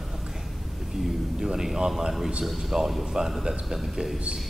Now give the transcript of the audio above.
Okay. If you do any online research at all, you'll find that that's been the case.